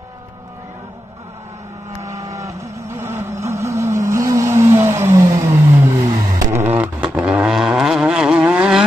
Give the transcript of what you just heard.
(no speech)